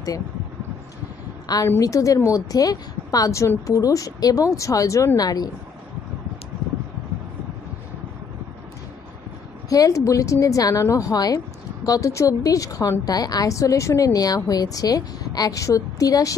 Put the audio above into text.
আর মৃতদের মধ্যে 5 জন পুরুষ এবং 6 জন নারী। হেলথ বুলেটিনে জানানো হয়, গত 24 ঘন্টায় আইসোলেশনে নেওয়া হয়েছে 183।